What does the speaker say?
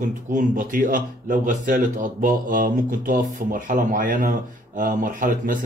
تكون بطيئة. لو غسالة أطباق ممكن تقف في مرحلة معينة، مرحلة مثلا.